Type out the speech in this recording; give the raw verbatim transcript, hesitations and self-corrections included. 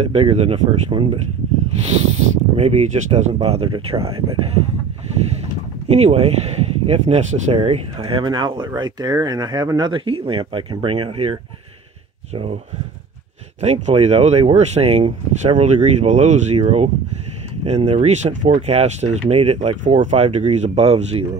Bigger than the first one, but or maybe he just doesn't bother to try. But anyway, if necessary, I have an outlet right there, and I have another heat lamp I can bring out here. So thankfully, though, they were saying several degrees below zero, and the recent forecast has made it like four or five degrees above zero.